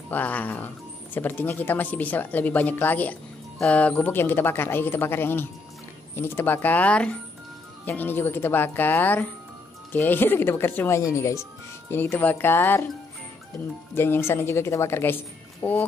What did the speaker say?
Wow, sepertinya kita masih bisa lebih banyak lagi gubuk yang kita bakar. Ayo kita bakar yang ini. Ini kita bakar. Yang ini juga kita bakar. Oke, kita bakar semuanya nih guys. Ini kita bakar. Dan yang sana juga kita bakar guys.